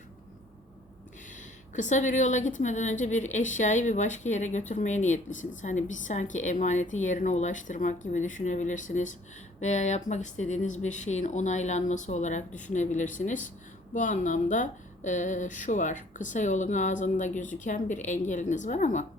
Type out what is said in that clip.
Kısa bir yola gitmeden önce bir eşyayı bir başka yere götürmeye niyetlisiniz. Hani biz sanki emaneti yerine ulaştırmak gibi düşünebilirsiniz. Veya yapmak istediğiniz bir şeyin onaylanması olarak düşünebilirsiniz. Bu anlamda şu var. Kısa yolun ağzında gözüken bir engeliniz var ama.